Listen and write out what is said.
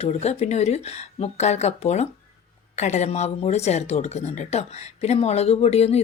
കൊടുക്കുക. പിന്നെ ഒരു 3/4 കപ്പോളം കടലമാവും കൂടെ ചേർത്ത് കൊടുക്കുന്നുണ്ട് കേട്ടോ. പിന്നെ മുളക് പൊടിയൊന്നും.